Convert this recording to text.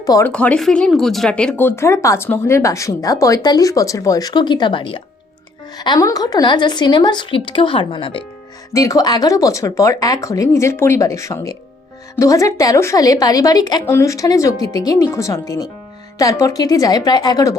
পর ঘরে ফিরলেন গুজরাটের গোধ্রার পাঁচমহলের বাসিন্দা ৪৫ বছর বয়স্ক গীতা বাড়িয়া। এমন ঘটনা যা সিনেমার স্ক্রিপ্টকেও হার মানাবে। দীর্ঘ ১১ বছর পর এক হলেন নিজের পরিবারের সঙ্গে। ২০১৩ সালে পারিবারিক এক অনুষ্ঠানে যোগ দিতে গিয়ে নিখোঁজ হন তিনি। তারপর কেটে যায় প্রায় ১১।